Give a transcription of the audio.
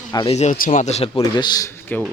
আর এই যে হচ্ছে মাদ্রাসার পরিবেশ, কেউ।